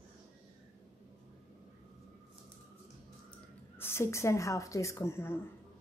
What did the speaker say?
6.5 తీసుకుంటున్నాను.